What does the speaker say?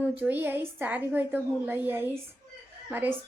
હું જોઈ આવીશ, સારી હોય તો હું લઈ આવીશ. મારે.